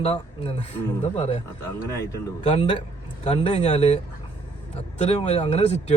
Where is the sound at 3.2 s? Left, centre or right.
Left.